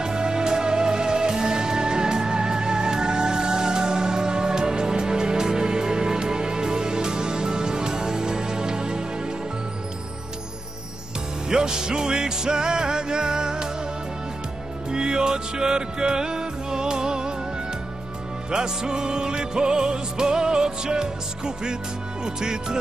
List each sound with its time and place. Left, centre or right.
0.0 s music: centre
11.4 s music: centre
14.9 s music: centre
18.5 s music: centre